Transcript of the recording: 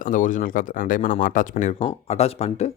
அந்த original cloth ரெண்டையுமே நம்ம அட்டாச் பண்ணியிருக்கோம். அட்டாச் பண்ணிட்டு.